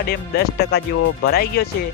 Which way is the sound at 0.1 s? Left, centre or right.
Left.